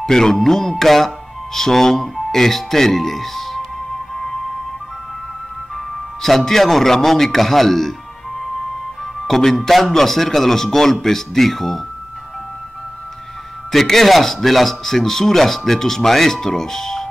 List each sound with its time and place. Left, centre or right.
0.0 s speech: centre
4.1 s music: centre
6.2 s speech: centre
9.3 s speech: centre
13.7 s speech: centre